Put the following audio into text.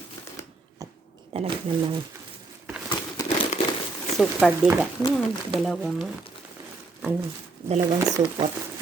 At talaga namang super bigat niyan. Dalawang supot.